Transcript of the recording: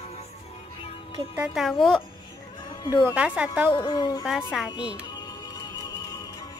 Kita taruh duras atau urasari.